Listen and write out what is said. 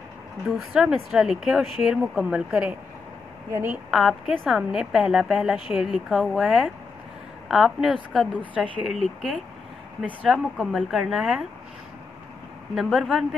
दूसरा मिसरा लिखें और शेर मुकम्मल करें। यानी आपके सामने पहला पहला शेर लिखा हुआ है, आपने उसका दूसरा शेर लिख के मिसरा मुकम्मल करना है। नंबर 1 पे।